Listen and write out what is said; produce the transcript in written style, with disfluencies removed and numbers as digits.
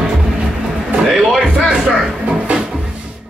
Aloy, faster!